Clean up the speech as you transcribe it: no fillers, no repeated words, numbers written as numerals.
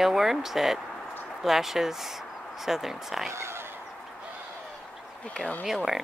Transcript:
Mealworms at Lasha's southern side. There you go, mealworms.